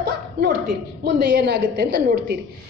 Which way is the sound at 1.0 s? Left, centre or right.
Right.